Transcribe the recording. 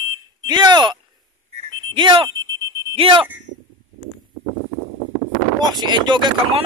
Gio. Gio. Gio. Wah, si Enjo ge ka mana?